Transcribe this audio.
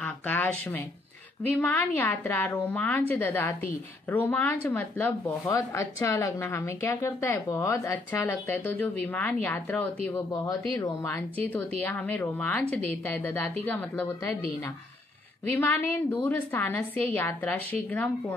आकाश में। विमान यात्रा रोमांच ददाति। रोमांच मतलब बहुत अच्छा लगना, हमें क्या करता है, बहुत अच्छा लगता है। तो जो विमान यात्रा होती है वो बहुत ही रोमांचित होती है, हमें रोमांच देता है। ददाति का मतलब होता है देना। विमानेन दूर स्थानस्य यात्रा शीघ्रं।